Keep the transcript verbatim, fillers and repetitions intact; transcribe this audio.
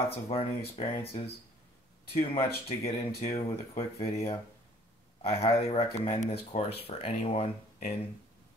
Lots of learning experiences. Too much to get into with a quick video. I highly recommend this course for anyone in.